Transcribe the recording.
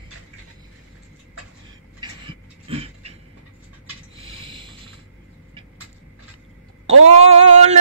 قال.